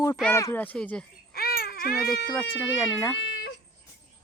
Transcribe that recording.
পেয়ারা ধরে আছে, এই যে তোমরা দেখতে পাচ্ছ নাকি জানি না।